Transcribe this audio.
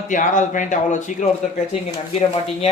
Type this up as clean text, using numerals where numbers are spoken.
6வது பாயிண்ட், அவ்வளோ சீக்கிரம் ஒருத்தர் பேச்சை இங்கே நம்பிட மாட்டீங்க.